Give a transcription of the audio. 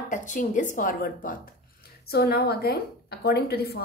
Touching this forward path. So now again, according to the